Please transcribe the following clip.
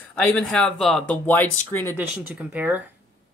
I even have the widescreen edition to compare.